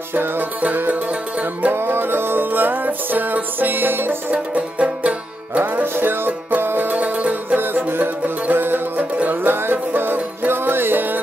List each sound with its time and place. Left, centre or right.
0.1 s music: right
1.7 s music: right
4.3 s music: right
5.9 s music: right
6.9 s music: right
7.5 s music: right
9.2 s music: right
9.6 s music: right